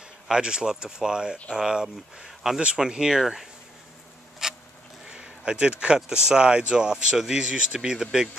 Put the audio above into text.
I just love to fly it. On this one here, I did cut the sides off. So these used to be the big